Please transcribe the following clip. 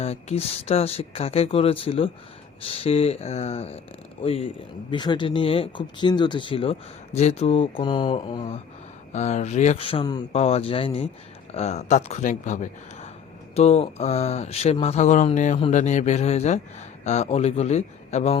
কিসটা সে কাকে করেছিল সে ওই বিষয়টি নিয়ে খুব চিন্তিত ছিল, যেহেতু কোনো রিয়াকশন পাওয়া যায়নি তাৎক্ষণিকভাবে। তো সে মাথা গরম নিয়ে হুন্ডা নিয়ে বের হয়ে যায় অলিগলি এবং।